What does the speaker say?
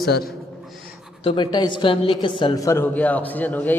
Sir. तो बेटा इस फैमिली के सल्फर हो गया, ऑक्सीजन हो गया।